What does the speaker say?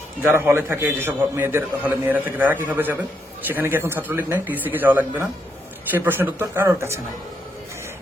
যারা হলে থাকে, যেসব মেয়েদের হলে মেয়েরা থাকে, তারা কিভাবে যাবে? সেখানে কি এখন ছাত্রলীগ নেই? টিসি কি যাওয়া লাগবে না? সেই প্রশ্নের উত্তর কারোর কাছে নাই।